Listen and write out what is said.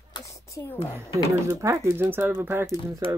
There's two. There's a package inside of a package inside.